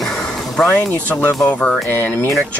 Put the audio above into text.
Brian used to live over in Munich,